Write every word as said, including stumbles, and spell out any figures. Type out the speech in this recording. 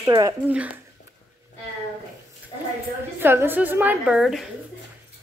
Through it. Uh, okay. So this is my bird.